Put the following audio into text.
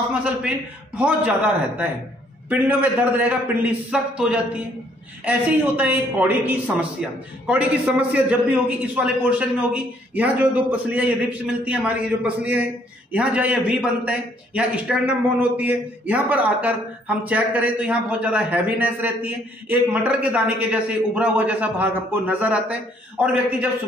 Muscle pain बहुत ज्यादा रहता है, पिंडलियों में दर्द रहेगा, पिंडली सख्त हो जाती है। ऐसे ही होता है एक कौड़ी की समस्या। कौड़ी की समस्या जब भी होगी इस वाले पोर्शन में होगी। यहाँ जो दो पसलियां, ये रिब्स मिलती है हमारी, ये जो पसलियां हैं, यहाँ जाइए वी बनता है, यहाँ स्टर्नम बोन होती है, यहाँ पर आकर हम चेक करें तो यहाँ बहुत ज्यादा हैवीनेस रहती है, एक मटर के दाने के जैसे उभरा हुआ जैसा भाग हमको नजर आता है। और व्यक्ति जब